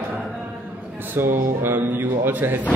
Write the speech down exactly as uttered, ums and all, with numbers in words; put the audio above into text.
So um, you also have.